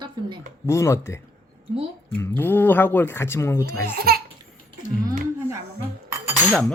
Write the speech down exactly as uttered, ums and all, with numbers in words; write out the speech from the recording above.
딱 좋네. 무는 어때? 무? 음, 무하고 이렇게 같이 먹는 것도 맛있어. 음, 한잔 안 먹어? 근데 안 먹어.